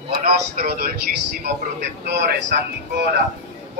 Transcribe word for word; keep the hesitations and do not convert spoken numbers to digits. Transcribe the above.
O nostro dolcissimo protettore San Nicola,